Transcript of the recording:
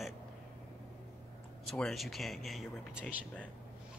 So whereas you can't gain your reputation back.